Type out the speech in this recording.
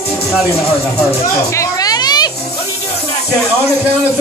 Not even hard, not hard. Okay, ready? Okay, on the count of